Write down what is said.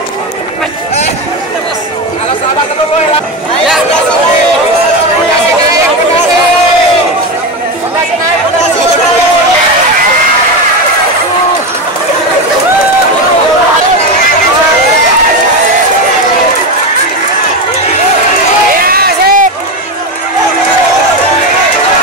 Kalau sahabat.